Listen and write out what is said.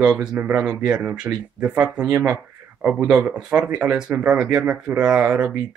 Z membraną bierną, czyli de facto nie ma obudowy otwartej, ale jest membrana bierna, która robi